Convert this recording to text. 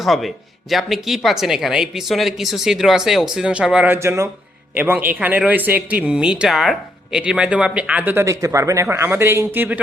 হবে যে আপনি কি পাচ্ছেন এখানে। এই পিছনের কিছু ছিদ্র আছে অক্সিজেন সরবরাহের জন্য, এবং এখানে রয়েছে একটি মিটার, এটির মাধ্যমে আপনি আর্দ্রতা দেখতে পারবেন। এখন আমাদের এই ইনকিউবেটর।